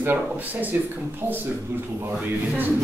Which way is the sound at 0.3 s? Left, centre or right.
Right.